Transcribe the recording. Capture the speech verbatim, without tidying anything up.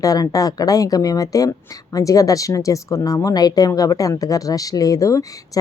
ఉంటారంట అక్కడ. ఇంకా మేమైతే మంచిగా దర్శనం చేసుకున్నాము. నైట్ టైం కాబట్టి అంతగా రష్ లేదు.